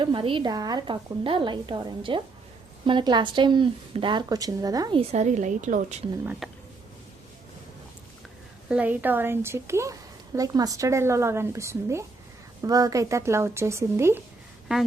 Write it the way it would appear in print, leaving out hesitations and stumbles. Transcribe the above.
మరీ డార్క్ కాకుండా light orange. మనకి last time dark వచ్చింది కదా, ఈసారి లైట్లో వచ్చిందనమాట. లైట్ ఆరెంజ్కి like mustard yellow లాగా అనిపిస్తుంది. వర్క్ అయితే అట్లా వచ్చేసింది. అండ్.